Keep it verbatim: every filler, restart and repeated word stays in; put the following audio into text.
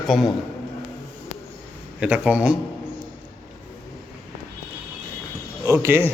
Common, এটা common. ওকে।